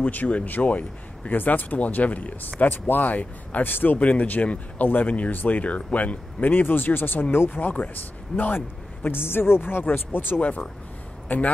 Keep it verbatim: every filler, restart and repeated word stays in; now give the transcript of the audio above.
What you enjoy, because that's what the longevity is. That's why I've still been in the gym eleven years later, when many of those years I saw no progress, none, like zero progress whatsoever. And now